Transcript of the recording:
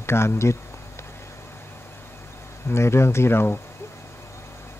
การยึด ในเรื่องที่เรา